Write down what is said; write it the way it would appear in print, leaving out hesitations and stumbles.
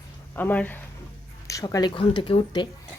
আমার সকালে ঘুম থেকে উঠতে।